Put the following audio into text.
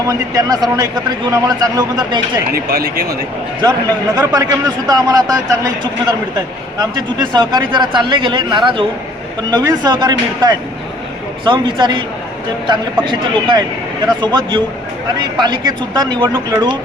संबंधित त्यांना सर्वांना एकत्र घेऊन आम्हाला चांगले उमेदवार द्यायचे आहे. आणि पालिकेमध्ये? जर नगरपालिकेमध्ये सुद्धा आम्हाला आता चांगले इच्छुक उमेदवार मिळत आहेत. आमचे जुने सहकारी जरा चालले गेले नाराज होऊन, पण नवीन सहकारी मिळत आहेत. समविचारी जे चांगले पक्षाचे लोक आहेत त्यांना सोबत घेऊ आणि पालिकेत सुद्धा निवडणूक लढू.